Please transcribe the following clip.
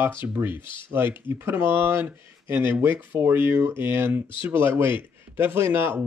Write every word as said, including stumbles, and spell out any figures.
Boxer briefs. Like, you put them on and they wick for you and super lightweight. Definitely not.